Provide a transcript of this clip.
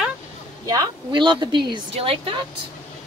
Yeah? We love the bees. Do you like that?